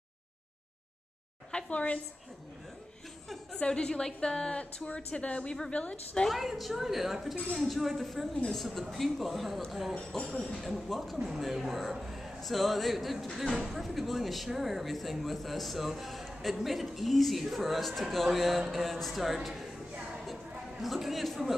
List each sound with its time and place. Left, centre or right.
1.7 s a woman's voice: left
3.5 s a woman's voice: centre
6.2 s speech: centre
11.1 s speech: centre
20.8 s speech: centre